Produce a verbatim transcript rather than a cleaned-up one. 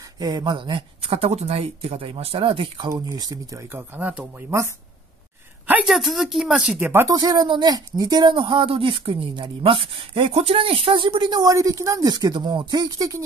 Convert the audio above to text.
えー、まだね、使ったことないって方いましたら、ぜひ購入してみてはいかがかなと思います。はい、じゃあ続きまして、バトセラのね、にテラのハードディスクになります。えー、こちらね、久しぶりの割引なんですけども、定期的に